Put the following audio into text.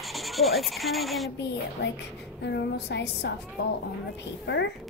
Well, it's kind of going to be like a normal size softball on the paper.